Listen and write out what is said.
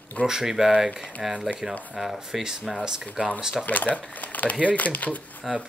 Grocery bag and like, you know, face mask, gum, stuff like that. But here you can put